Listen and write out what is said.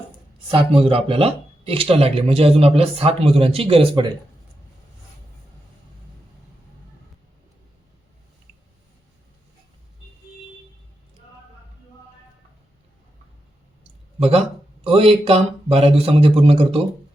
7 मजूर आपल्याला एक्स्ट्रा लागले, म्हणजे अजून आपल्याला 7 मजुरांची गरज पडेल. बघा, अ एक काम 12 दिवसामध्ये पूर्ण करतो.